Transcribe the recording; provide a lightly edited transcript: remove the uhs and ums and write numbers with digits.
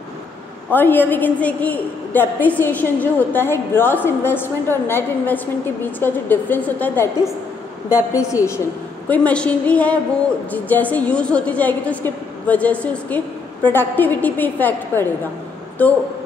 और here we can say कि depreciation जो होता है, ग्रॉस इन्वेस्टमेंट और नेट इन्वेस्टमेंट के बीच का जो डिफरेंस होता है, that is depreciation. कोई मशीनरी है, वो जैसे यूज़ होती जाएगी तो उसके वजह से उसके प्रोडक्टिविटी पे इफेक्ट पड़ेगा। तो।